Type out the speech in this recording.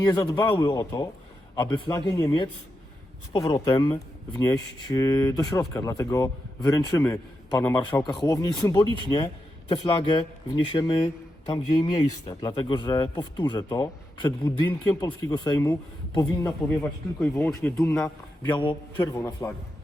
Nie zadbały o to, aby flagę Niemiec z powrotem wnieść do środka. Dlatego wyręczymy pana marszałka Hołownię i symbolicznie tę flagę wniesiemy tam, gdzie jej miejsce. Dlatego, że powtórzę to, przed budynkiem polskiego Sejmu powinna powiewać tylko i wyłącznie dumna biało-czerwona flaga.